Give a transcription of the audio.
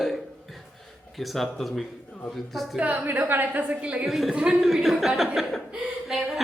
केस आत्ताच मी आधीच दिसते. फक्त व्हिडिओ काढायचा असं की लगेच व्हिडिओ काढते. नाही.